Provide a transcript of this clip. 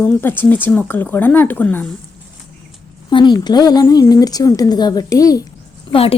పచ్చిమిర్చి మొక్కలు కూడా నాటుకున్నాను. మన ఇంట్లో ఎలానో ఎండుమిర్చి ఉంటుంది కాబట్టి వాటి.